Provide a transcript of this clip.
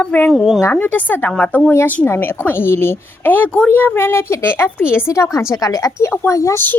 Brand ကို၅မျိုးတစ်ဆက်တောင်မှသုံးလို့ရရှိနိုင်မယ့်အခွင့်အရေးလေး။အဲကိုရီးယား brand လည်းဖြစ်တဲ့ FDA ဆေးထောက်ခံချက်ကလည်းအပြည့်အဝရရှိ။